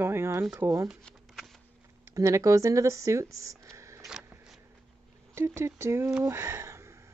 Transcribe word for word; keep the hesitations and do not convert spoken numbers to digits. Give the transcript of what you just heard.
Going on, cool. And then it goes into the suits. Do, do, do.